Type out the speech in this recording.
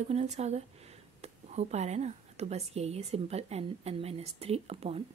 Diagonals आ गए, तो हो पा रहा है ना। तो बस यही है simple, n n minus 3 upon।